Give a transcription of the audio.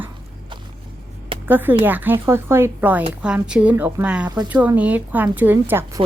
ก็คืออยากให้ค่อยๆปล่อยความชื้นออกมา เพราะช่วงนี้ความชื้นจากฝน